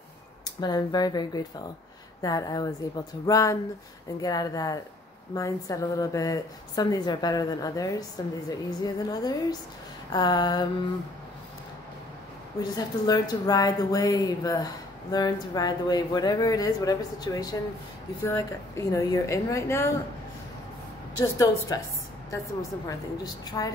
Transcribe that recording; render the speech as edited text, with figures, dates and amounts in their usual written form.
But I'm very, very grateful that I was able to run and get out of that mindset a little bit. Some days are better than others. Some days are easier than others. We just have to learn to ride the wave. Learn to ride the wave. Whatever it is, whatever situation you feel like, you're in right now, just don't stress. That's the most important thing. Just try